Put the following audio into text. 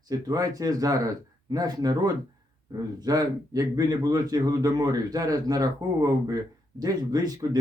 Ситуація зараз. Наш народ, якби не було цих голодоморів, зараз нараховував би десь близько.